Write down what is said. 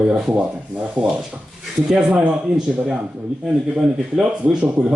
Рахувати на рахувалочку. Тільки я знаю інший варіант. Еники-беники кльоц, вийшов кульгавий.